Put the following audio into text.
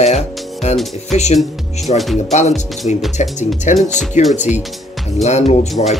Fair and efficient, striking a balance between protecting tenant security and landlords' rights.